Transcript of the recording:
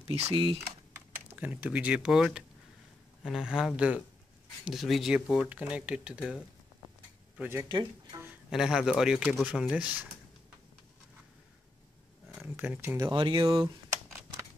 PC, connect the VGA port, and I have this VGA port connected to the projector, and I have the audio cable from this. I'm connecting the audio.